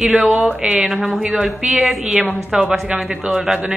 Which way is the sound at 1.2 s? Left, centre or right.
Centre.